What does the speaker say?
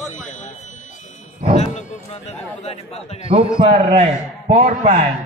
Super raid, 4 point.